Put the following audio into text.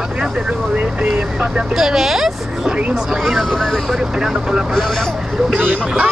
Luego de este empate ante ¿Te ves? Seguimos aquí en la zona de vestuario esperando por la palabra de los demás.